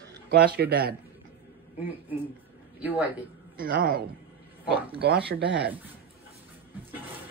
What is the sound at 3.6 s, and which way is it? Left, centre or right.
A man's voice, right.